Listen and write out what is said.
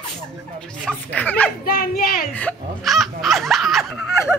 Miss Daniels.